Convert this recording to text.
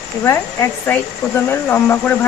এবার এক সাইড প্রথমে লম্বা করে।